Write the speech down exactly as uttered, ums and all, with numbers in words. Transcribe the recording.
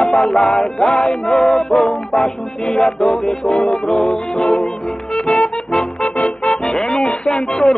Larga e no bombacho um tirador de couro grosso. En un centro.